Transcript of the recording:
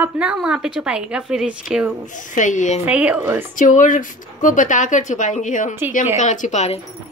आप ना वहाँ पे छुपाइएगा फ्रिज के। सही है, सही है। चोर को बताकर छुपाएंगे हम कि हम कहाँ छुपा रहे हैं।